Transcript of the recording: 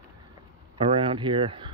Around here.